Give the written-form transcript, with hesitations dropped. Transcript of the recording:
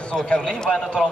Så Caroline var en av de.